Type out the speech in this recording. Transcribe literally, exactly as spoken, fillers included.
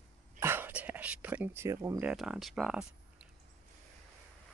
Oh, der springt hier rum, der hat einen Spaß.